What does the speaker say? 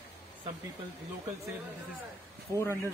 Some people, locals say that this is 400.